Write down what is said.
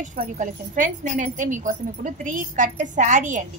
For you collection. Friends, నేనైతే మీకోసం ఇప్పుడు 3 కట్ శారీ అండి.